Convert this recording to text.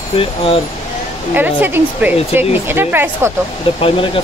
আর এটা setting spray technique. এটার price কত? এটা প্রাইমারের।